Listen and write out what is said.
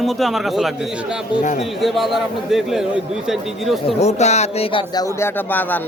মতো আমার কাছে লাগতেছে। 32 যে বাজার আপনি দেখলেন, ওই দুই চারটি গৃহস্থ। হঠাৎ এই কাটটা ওটা একটা বাজার।